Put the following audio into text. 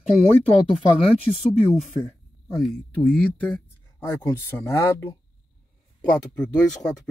Com 8 alto-falantes e subwoofer. Aí, tweeter, ar-condicionado, 4x2, 4x4.